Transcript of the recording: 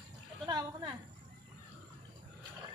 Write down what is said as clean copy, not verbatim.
Ito na, hawak ko na.